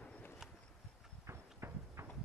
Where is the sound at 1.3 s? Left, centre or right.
Right.